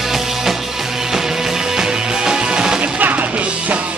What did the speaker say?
If I look